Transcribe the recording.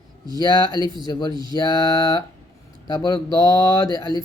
ইয়া আলিফ জবর ইয়া, তারপর দদ আলিফ।